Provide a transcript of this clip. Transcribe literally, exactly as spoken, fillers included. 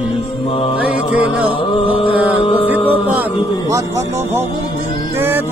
Ai the na ko si ko pan pat khat lo pho bu te.